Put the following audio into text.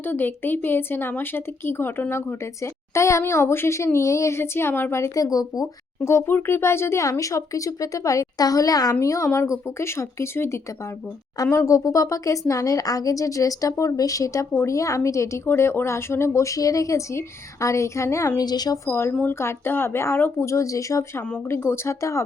তো দেখতেই পেয়েছেন আমার সাথে কি ঘটনা ঘটেছে। তাই আমি অবশেষে নিয়েই এসেছি আমার বাড়িতে গপু। গপুর কৃপায় যদি আমি সব কিছু পেতে পারি, তাহলে আমিও আমার গপুকে সব কিছুই দিতে পারবো। আমার গপু পাপাকে স্নানের আগে যে ড্রেসটা পরবে সেটা পরিয়ে আমি রেডি করে ওর আসনে বসিয়ে রেখেছি। আর এইখানে আমি যেসব ফলমূল কাটতে হবে, আরও পুজোর যেসব সামগ্রী গোছাতে হবে।